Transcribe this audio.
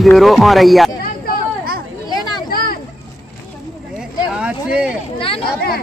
Bureau Auraiya.